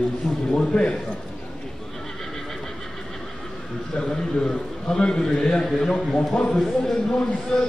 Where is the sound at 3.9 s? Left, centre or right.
Centre.